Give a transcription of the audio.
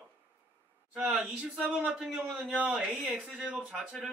자, 24번 같은 경우는요, ax제곱 자체를